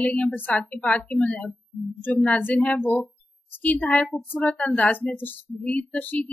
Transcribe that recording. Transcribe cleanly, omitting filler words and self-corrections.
या बरसात के बाद के जो मनाजिर हैं, वो उसकी इंतहाई खूबसूरत अंदाज में तस्वीर कशी।